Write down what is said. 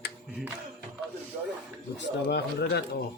Goods na, mga kamaragat, oh.